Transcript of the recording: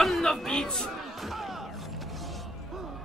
Son of bitch!